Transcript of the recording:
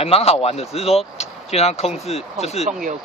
还蛮好玩的，只是说基本上控制就是。